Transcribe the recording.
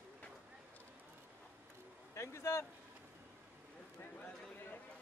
Thank you sir.